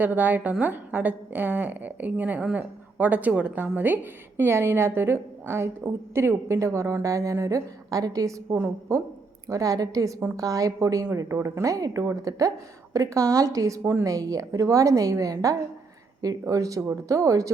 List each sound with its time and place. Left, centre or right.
0.0 s a woman's voice: right
8.5 s a woman's voice: right
9.5 s a woman's voice: right
11.6 s a woman's voice: right